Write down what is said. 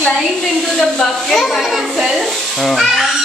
Climbed into the bucket by herself.